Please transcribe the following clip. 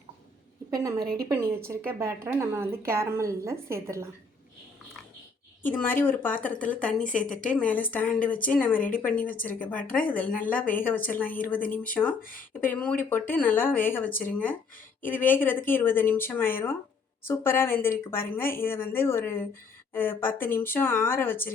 இப்போ நம்ம ரெடி பண்ணி வச்சுருக்க பேட்டரை நம்ம வந்து கேரமலில் சேர்த்துடலாம். இது மாதிரி ஒரு பாத்திரத்தில் தண்ணி சேர்த்துட்டு மேலே ஸ்டாண்டு வச்சு நம்ம ரெடி பண்ணி வச்சுருக்க பேட்டரை இதில் நல்லா வேக வச்சிடலாம் 20 நிமிஷம். இப்போ மூடி போட்டு நல்லா வேக வச்சுருங்க. இது வேகிறதுக்கு 20 நிமிஷம் ஆயிரும். சூப்பராக வெந்திருக்கு பாருங்கள். இதை வந்து ஒரு 10 நிமிஷம் ஆற வச்சுருங்க.